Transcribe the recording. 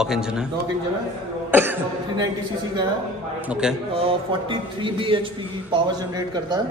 Engine है। Dock engine है, 390 CC का है। 43 bhp की पावर जनरेट करता है।